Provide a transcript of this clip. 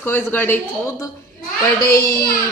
Coisas, guardei tudo. Guardei.